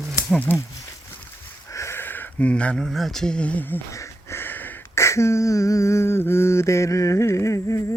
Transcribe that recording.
나는 아직 그대를.